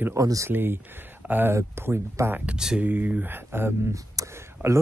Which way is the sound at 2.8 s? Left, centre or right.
Right.